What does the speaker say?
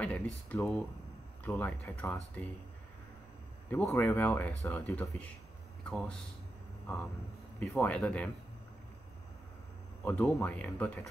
That these Glowlight tetras, they work very well as a deuter fish, because before I added them, although my amber tetra